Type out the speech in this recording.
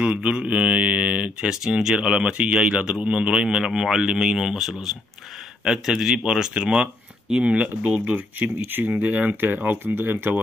Mecrurdur. Tesniyenin cer alameti yayladır. Ondan dolayı muallimeyn olması lazım. Et tedrib araştırma. İmle doldur. Kim içinde ente, altında ente var.